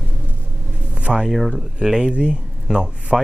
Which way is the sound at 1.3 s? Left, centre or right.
Centre.